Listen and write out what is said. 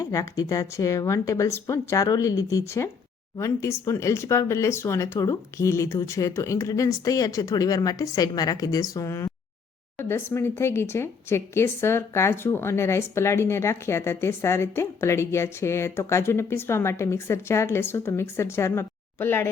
રાખી દીધા છે. 1 table spoon ચારોલી લીધી છે. 1 ટીસ્પૂન એલચી પાવડર લેશું અને થોડું ઘી લીધું છે. તો ઇન્ગ્રીડિયન્ટ્સ તૈયાર છે, થોડી વાર માટે સાઈડમાં રાખી દેશું. 10 મિનિટ થઈ ગઈ છે. જે કેસર, કાજુ અને રાઈસ પલાળીને રાખ્યા હતા તે સારી રીતે પલળી ગયા છે. તો કાજુને પીસવા માટે મિક્સર જાર લેશું. તો મિક્સર જારમાં પલાળે.